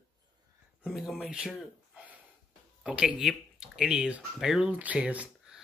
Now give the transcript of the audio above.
Let me go make sure. Okay, yep, it is. Barrel chest.